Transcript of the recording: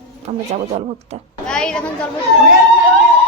আমরা যাবো জল ভরতে। এখন জল ভরতে।